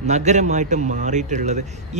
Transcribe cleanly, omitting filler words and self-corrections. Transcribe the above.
നഗരമായിട്ട് മാറിയിട്ടുള്ളത്.